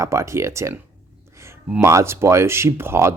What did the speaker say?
পাঠিয়েছেন। মাঝবয়সী।